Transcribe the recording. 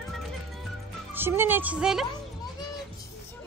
Şimdi ne çizelim?